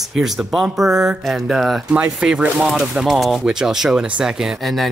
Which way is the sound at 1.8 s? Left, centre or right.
Centre.